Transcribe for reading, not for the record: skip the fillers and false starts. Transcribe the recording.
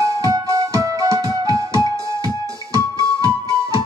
(no speech)